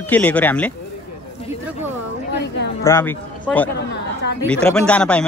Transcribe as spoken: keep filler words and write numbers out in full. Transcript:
के लिएको रे हामीले? प्राविक भित्र पनि जान पायौँ।